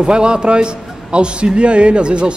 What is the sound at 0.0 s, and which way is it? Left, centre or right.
Speech, right.